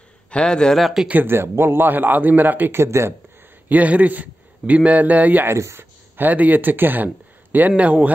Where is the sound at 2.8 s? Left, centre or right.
Right.